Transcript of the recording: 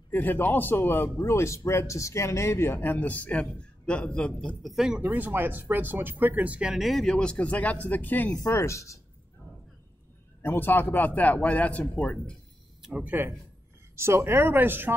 It had also really spread to Scandinavia, and the reason why it spread so much quicker in Scandinavia was because they got to the king first. And we'll talk about that, why that's important. Okay, so everybody's trying.